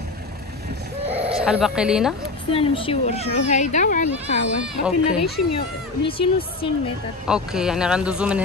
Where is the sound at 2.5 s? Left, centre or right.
Centre.